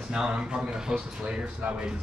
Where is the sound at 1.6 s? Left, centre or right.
Right.